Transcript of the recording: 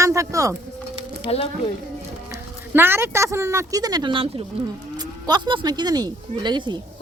নাম থাকতো না, আরেকটা আসলে না কি জানি একটা নাম ছিল, কসমস না কি জানি ভুলে গেছি।